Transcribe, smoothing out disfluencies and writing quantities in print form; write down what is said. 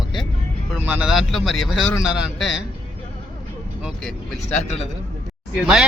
Okay, ఇప్పుడు మన దాంట్లో మరి ఎవరెవరు ఉన్నారా అంటే, okay, will start. My.